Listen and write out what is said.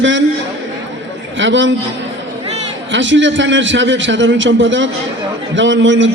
এবং আশুলিয়া থানার সাবেক সাধারণ সম্পাদক দেওয়ান মঈনুদ্দিন।